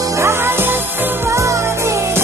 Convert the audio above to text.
Bahagia semua.